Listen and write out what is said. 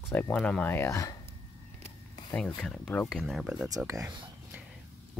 Looks like one of my things kind of broke in there, but that's okay.